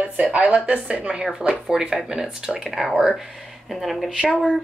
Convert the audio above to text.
That's it. I let this sit in my hair for like 45 minutes to like an hour, and then I'm gonna shower.